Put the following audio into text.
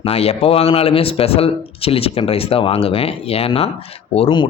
நான் எப்போ வாங்கினாலுமே special chilli chicken rice தான் வாங்குவேன். ஏன்னா ஒரு.